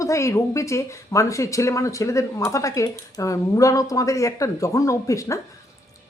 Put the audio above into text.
বোধহয় এই রোগ বেঁচে মানুষের ছেলে মানুষ ছেলেদের মাথাটাকে মুড়ানো তোমাদের এই একটা জঘন্য অভ্যেস না?